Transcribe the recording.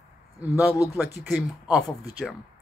not look like you came off of the gym.